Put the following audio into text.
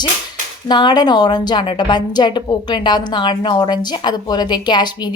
നാടൻ ഓറഞ്ചാണ് കേട്ടോ. ബഞ്ചായിട്ട് പൂക്കളുണ്ടാകുന്ന നാടൻ ഓറഞ്ച്. അതുപോലെ കാശ്മീരി.